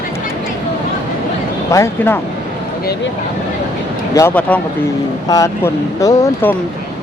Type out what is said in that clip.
ไปพี่น้อง เดี๋ยวปะทองก็สิพาทุกคนเดินชม